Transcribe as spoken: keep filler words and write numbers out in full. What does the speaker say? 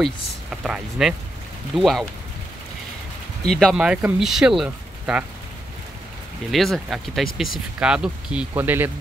Atrás, né? Dual. E da marca Michelin, tá? Beleza? Aqui tá especificado que quando ele é